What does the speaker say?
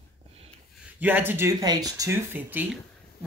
You had to do page 250.